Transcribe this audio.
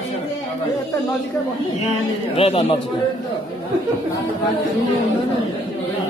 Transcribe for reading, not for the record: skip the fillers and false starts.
यता नजिकै बस्ने। यता नजिकै।